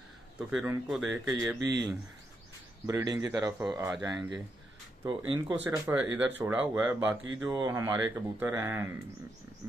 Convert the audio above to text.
तो फिर उनको देख के ये भी ब्रीडिंग की तरफ आ जाएंगे। तो इनको सिर्फ इधर छोड़ा हुआ है, बाकी जो हमारे कबूतर हैं।